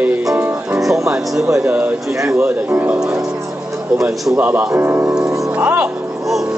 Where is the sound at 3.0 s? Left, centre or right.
Right.